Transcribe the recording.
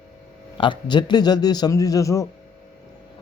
આ જેટલી જલ્દી સમજી જશો.